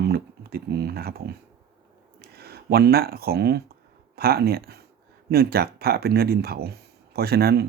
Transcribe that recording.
หนึบติดมือนะครับผม วันณะของ พระเนี่ย เนื่องจากพระเป็นเนื้อดินเผา เพราะฉะนั้น